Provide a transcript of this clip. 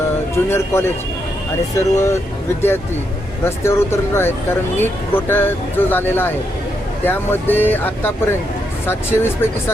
Junior college आणि सर्व विद्यार्थी रस्त्यावर उतरलेलो आहेत, कारण नीट घोटाळा जो झालेला आहे त्यामध्ये आत्तापर्यंत 720पैकी.